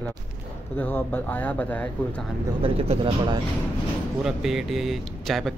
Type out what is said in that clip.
तो देखो अब आया बताया पूरी कहानी। देखो पहले कितना जला पड़ा है पूरा पेट, ये चाय पत्ती।